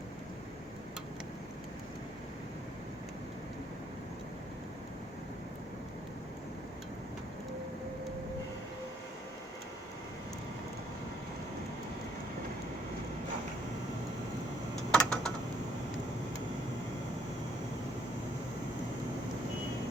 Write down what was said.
(no speech)